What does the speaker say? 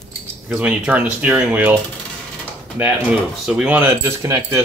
Because when you turn the steering wheel, that moves. So we want to disconnect this.